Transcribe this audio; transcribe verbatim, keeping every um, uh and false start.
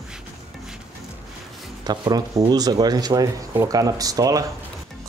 Tá pronto para o uso. Agora a gente vai colocar na pistola.